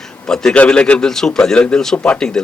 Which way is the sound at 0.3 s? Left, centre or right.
Centre.